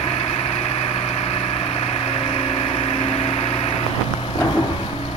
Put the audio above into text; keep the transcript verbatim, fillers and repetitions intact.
(no speech)